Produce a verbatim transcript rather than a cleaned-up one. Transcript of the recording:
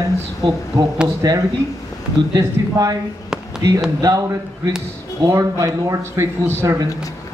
For posterity to testify the undoubted griefs borne by Lord's faithful servant.